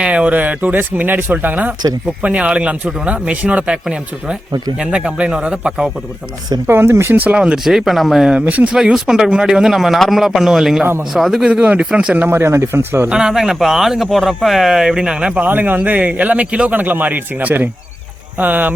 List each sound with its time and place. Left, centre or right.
0.0 s speech: centre
6.7 s speech: right
7.1 s speech: right
7.3 s speech: centre
7.6 s speech: centre
8.3 s speech: centre
8.7 s speech: centre
11.4 s speech: centre
12.1 s speech: right
13.1 s speech: centre
15.4 s speech: right